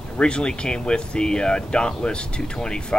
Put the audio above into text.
Originally came with the Dauntless 225.